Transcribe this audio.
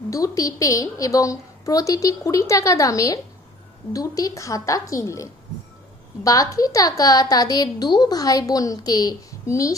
দুটি পেন এবং প্রতিটি 20 টাকা দামের দুটি খাতা কিনলেন। বাকি টাকা তাদের দু ভাই বোনকে।